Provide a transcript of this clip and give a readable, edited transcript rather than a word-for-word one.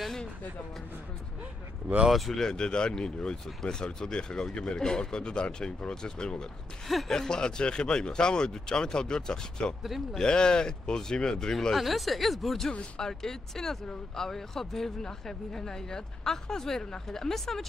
დედა ვარ, რო იცოდეთ რა. მრავალშვილიანი დედა არის ნინი, რო იცოდეთ, მეც არ ვიცოდი, ეხლა გავიგე, მერე გავარკვევ და დანარჩენ ინფორმაციას მერე მოგაწოდებ. ეხლა რაც შეეხება იმას. ჩამოვედით, ჭამეთ, ავდივართ სახლში, всё. Dream life. Yeah, ბოლოს Dream life. ანუ ესე იგი ეს ბორჯომის პარკი, წინაზე რო ვიყავი, ხო ვერ ვნახე ვერანაირად. ახლაც ვერ ვნახე და მესამე.